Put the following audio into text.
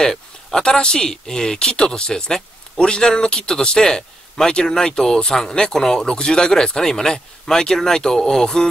新しい、キットとしてですね、オリジナルのキットとして、マイケル・ナイトさんね、この60代ぐらいですかね、今ね、マイケル・ナイト扮